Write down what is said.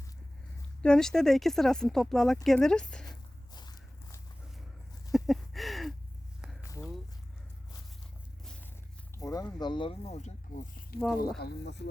Dönüşte de iki sırasını toplayarak geliriz. Bu Oranın dalları ne olacak? O Vallahi. Alınması.